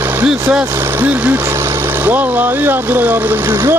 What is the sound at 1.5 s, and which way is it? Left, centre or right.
Speech, right.